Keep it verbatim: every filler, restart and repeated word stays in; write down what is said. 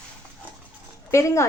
பெருங்காயம்.